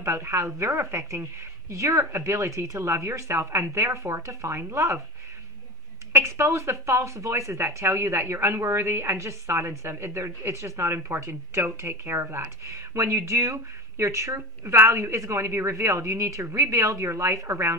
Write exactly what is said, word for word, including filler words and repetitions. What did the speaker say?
About how they're affecting your ability to love yourself and therefore to find love. Expose the false voices that tell you that you're unworthy and just silence them. It, it's just not important. Don't take care of that. When you do, your true value is going to be revealed. You need to rebuild your life around